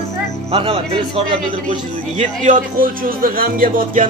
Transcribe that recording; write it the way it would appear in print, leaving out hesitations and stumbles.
Marhamat, dil izhorlar bildirib qo'yishingiz mumkin. Yetti yot qo'l cho'zdi g'amga botgan.